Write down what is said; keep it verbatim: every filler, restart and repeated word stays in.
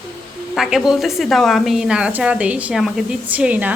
তাকে বলতেছি দাও আমি নাড়াচাড়া দেই, সে আমাকে দিচ্ছেই না।